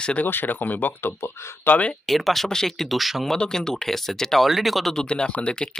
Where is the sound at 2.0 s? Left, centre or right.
Centre.